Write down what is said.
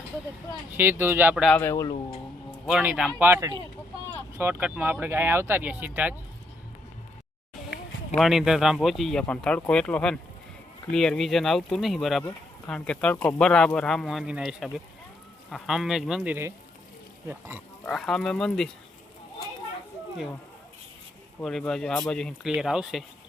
સીધું જ આપણે આવે ઓલું વર્ણીધામ પાટડી. શોર્ટકટમાં આપણે અહીંયા આવતા રહીએ સીધા જ. વર્ણીધર ધામ પહોંચી ગયા, પણ તડકો એટલો છે ને, ક્લિયર વિઝન આવતું નહીં બરાબર, કારણ કે તડકો બરાબર સામો એના હિસાબે. આ સામે જ મંદિર છે, આ સામે મંદિર એવું. ઓલી બાજુ, આ બાજુ ક્લિયર આવશે.